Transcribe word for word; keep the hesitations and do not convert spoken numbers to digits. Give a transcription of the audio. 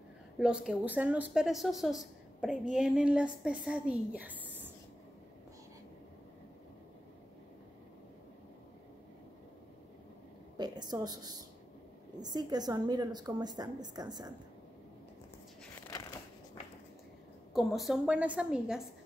Los que usan los perezosos previenen las pesadillas. Perezosos. Y sí que son, mírenlos cómo están descansando. Como son buenas amigas,